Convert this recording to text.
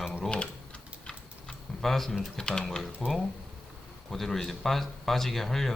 모양으로 빠졌으면 좋겠다는 거였고, 그대로 이제 빠지게 하려면.